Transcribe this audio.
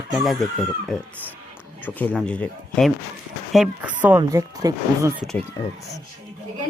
Neler bekliyorum. Evet. Çok eğlenceli. Hem kısa olmayacak, direkt uzun sürecek. Evet.